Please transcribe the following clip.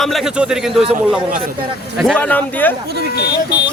নাম লেখে চৌধুরী, কিন্তু হয়েছে মোল্লা বংশের, ভুয়া নাম দিয়ে।